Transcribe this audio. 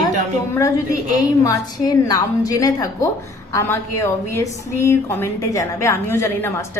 তোমরা যদি এই মাছের নাম জেনে থাকো আমাকে অবভিয়াসলি কমেন্টে জানাবে, আমিও জানি না মাছটা।